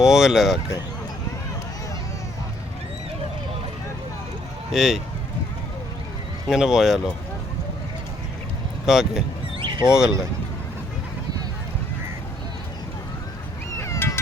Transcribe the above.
പോകല്ലേ കാക്കേ? ഏയ്, ഇങ്ങനെ പോയാലോ കാക്കേ? പോകല്ലേ?